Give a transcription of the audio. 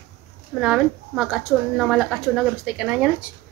ምናምን ማውቃቸውን እና ማላውቃቸውን ነገሮች ትጠይቀናኛለች።